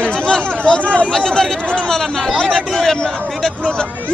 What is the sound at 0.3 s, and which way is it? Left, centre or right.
Chatter, left.